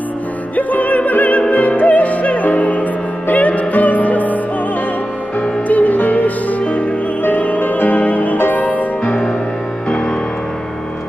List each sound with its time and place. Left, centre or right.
0.6 s music: left
5.4 s music: left